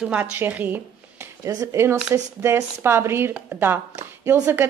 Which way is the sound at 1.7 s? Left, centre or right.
Right.